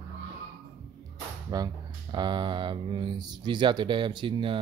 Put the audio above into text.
Vâng, video tới đây em xin.